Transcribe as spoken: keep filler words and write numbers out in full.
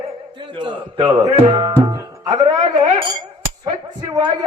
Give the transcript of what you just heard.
ತಿಳ್ದ. ಅದ್ರಾಗ ಸ್ವಚ್ಛವಾಗಿ.